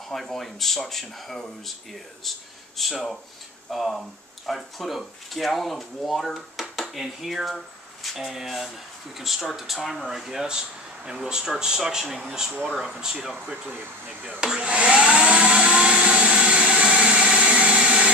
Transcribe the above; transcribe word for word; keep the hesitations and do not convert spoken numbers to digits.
High volume suction hose is. So um, I've put a gallon of water in here, and we can start the timer, I guess, and we'll start suctioning this water up and see how quickly it goes.